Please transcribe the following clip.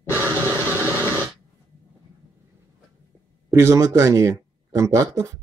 При замыкании контактов